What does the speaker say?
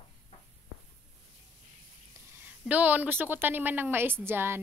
Doon, gusto ko taniman ng mais dyan.